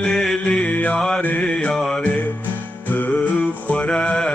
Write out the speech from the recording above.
Lê lê yarê yarê. Xwere.